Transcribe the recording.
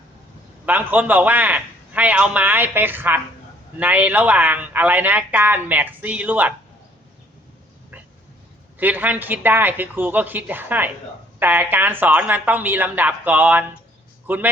บางคนบอกว่าให้เอาไม้ไปขัดในระหว่างอะไรนะก้านแม็กซี่ลวด คือท่านคิดได้คือครูก็คิดได้ แต่การสอนมันต้องมีลำดับก่อน คุณไม่